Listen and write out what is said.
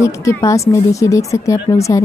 के पास में देखिए, देख सकते हैं आप लोग जा रहे।